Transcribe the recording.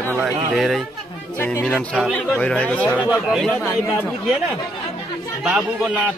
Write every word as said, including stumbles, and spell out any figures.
यति धेरै चाहिँ मिलनसार भइरहेको छ। बाबु थिएन, बाबुको नाथ।